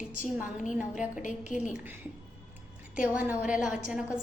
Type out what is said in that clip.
तिची मागणी नवऱ्याकडे केली. तेव्हा नवऱ्याला अचानकच.